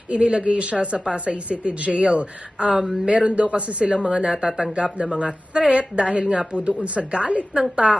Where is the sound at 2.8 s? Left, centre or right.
Centre.